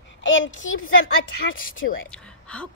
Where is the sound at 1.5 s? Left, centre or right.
Left.